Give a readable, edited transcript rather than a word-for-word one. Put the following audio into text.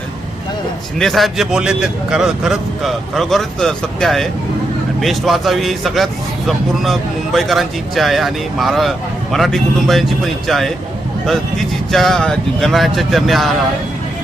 शिंदेसाहेब जे बोलले ते खरोखरच सत्य आहे. बेस्ट वाचावी ही सगळ्यात संपूर्ण मुंबईकरांची इच्छा आहे आणि मराठी कुटुंबांची पण इच्छा आहे. तर तीच इच्छा गणरायाच्या चरणी.